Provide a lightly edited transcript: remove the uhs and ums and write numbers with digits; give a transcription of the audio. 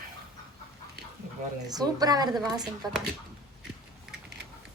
பாருங்க. சூப்பராக வருது வாசம் இப்பதான்.